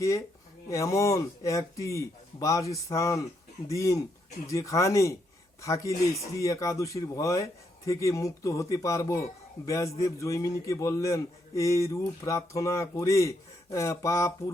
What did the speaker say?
এমন একটি বাসস্থান দিন যেখানে থাকিলে শ্রী একাদশীর ভয় থেকে মুক্ত হতে পারব। ব্যাসদেব জৈমিনীকে বললেন, এই রূপ প্রার্থনা করে পাপ।